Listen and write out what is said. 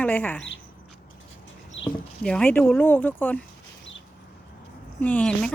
เลยค่ะ เดี๋ยวให้ดูลูกทุกคน นี่เห็นไหมคะ